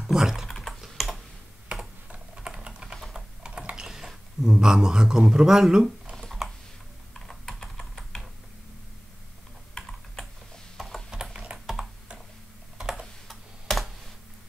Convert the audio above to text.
Cuarta. Vamos a comprobarlo.